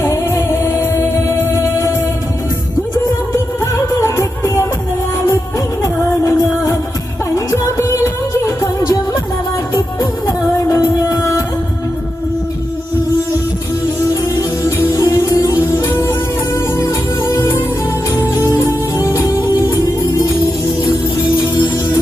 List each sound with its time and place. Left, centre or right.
0.0 s music: left
3.3 s music: left
6.0 s music: left
10.0 s music: left
14.8 s music: left
17.2 s music: left
18.5 s music: left